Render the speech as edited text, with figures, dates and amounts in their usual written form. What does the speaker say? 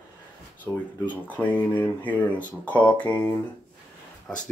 So we can do some cleaning here and some caulking. I still